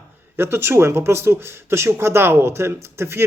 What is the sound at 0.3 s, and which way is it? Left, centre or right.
A man's voice, right.